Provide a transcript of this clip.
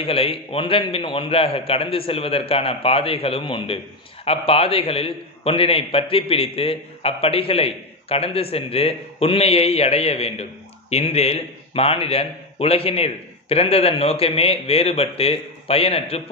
படிகளை ஒன்றன்பின் ஒன்றாக கடந்து செல்வதற்கான பாதைகளும் உண்டு. அப்பாதைகளில் ஒன்றினை பற்றி பிடித்து அப்படிகளை கடந்து சென்று உண்மையை அடைய வேண்டும். இன்றேல் மானிடன் உலகினிற் பிறந்ததன் நோக்கமே வேறுபட்டு பயனற்று.